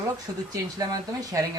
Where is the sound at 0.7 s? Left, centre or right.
Right.